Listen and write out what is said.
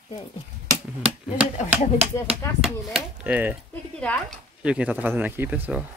Tem. Eu já vou dizer essa casquinha, né? É. Tem que tirar. Deixa eu ver o que a gente tá fazendo aqui, pessoal.